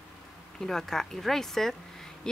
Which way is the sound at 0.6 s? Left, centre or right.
Centre.